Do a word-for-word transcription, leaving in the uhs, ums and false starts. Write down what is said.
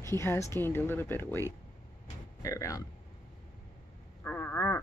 He has gained a little bit of weight around.